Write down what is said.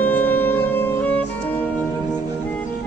(no speech)